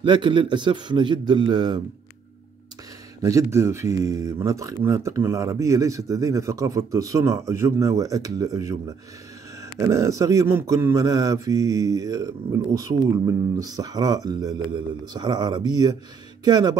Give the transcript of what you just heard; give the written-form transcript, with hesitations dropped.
لكن للأسف نجد في مناطقنا العربية ليست لدينا ثقافة صنع الجبنة وأكل الجبنة. أنا صغير ممكن أنا من أصول من الصحراء العربية، كان.